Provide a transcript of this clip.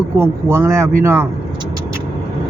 กว้างขวางแล้วพี่น้อง